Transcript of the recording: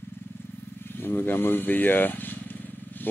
And we're going to move the